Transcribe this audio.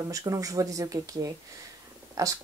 Mas que eu não vos vou dizer o que é que é. Acho que